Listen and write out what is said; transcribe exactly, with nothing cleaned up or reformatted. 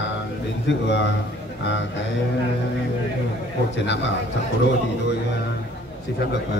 Đến dự à, cái cuộc triển lãm ở chợ Cầu Đôi thì tôi xin phép được.